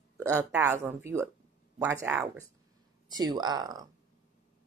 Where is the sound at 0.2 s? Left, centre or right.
Centre.